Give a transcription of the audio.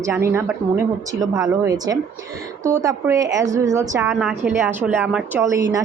জানি না, বাট মনে হচ্ছিল ভালো হয়েছে। তো তারপরে অ্যাজ ইউজুয়াল চা না খেলে আসলে আমার চলেই না।